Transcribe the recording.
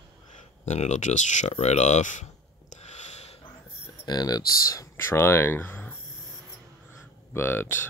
Then it'll just shut right off. And it's trying, but